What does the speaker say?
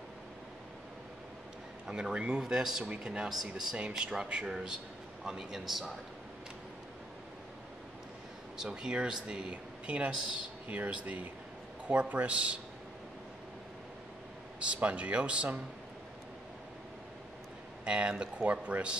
I'm going to remove this so we can now see the same structures on the inside. So here's the penis, here's the corpus spongiosum, and the corpus